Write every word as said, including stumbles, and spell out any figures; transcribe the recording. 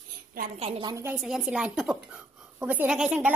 Grabe kain ni Lani, guys. Ayan si Lani. Ubus nila, guys, yung dalawa.